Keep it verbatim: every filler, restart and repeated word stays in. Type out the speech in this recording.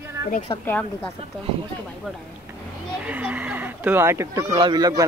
वो देख सकते हैं आप, दिखा सकते हैं उसके भाई को उठा। तो वहाँ टुक टुक थोड़ा व्लॉग बना।